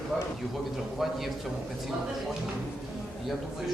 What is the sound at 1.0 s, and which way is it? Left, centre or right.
Speech, centre.